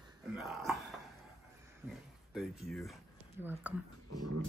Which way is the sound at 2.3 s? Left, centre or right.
Centre.